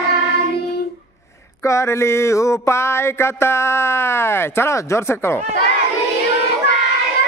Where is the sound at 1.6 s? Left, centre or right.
Left.